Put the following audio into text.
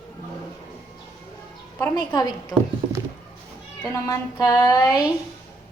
Para may kawig to. Ito naman kay